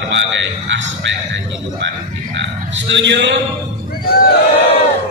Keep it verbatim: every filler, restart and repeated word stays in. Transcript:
Berbagai aspek kehidupan kita. Setuju?